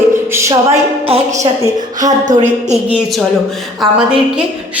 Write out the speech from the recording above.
সবাই একসাথে হাত ধরে এগিয়ে চলো। আমাদেরকে।